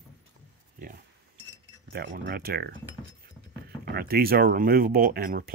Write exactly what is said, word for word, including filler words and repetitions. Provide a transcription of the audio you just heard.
Yeah, that one right there. All right, these are removable and replaceable.